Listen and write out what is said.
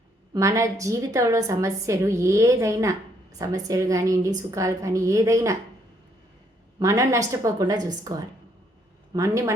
మన జీవితంలో సమస్యలు ఏదైనా, సమస్యలు కానివ్వండి, సుఖాలు కానీ ఏదైనా మనం నష్టపోకుండా చూసుకోవాలి. మనని.